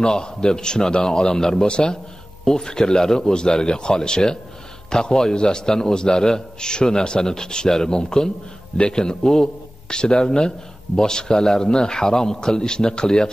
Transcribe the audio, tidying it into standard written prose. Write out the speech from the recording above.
Gunoh deb tushunadigan odamlar bo'lsa, u fikrlari o'zlariga qolishi, taqvo yuzasidan o'zlari shu narsani tutishlari mumkin, lekin u kishilarni boshqalarni harom qil ishni qilyapti.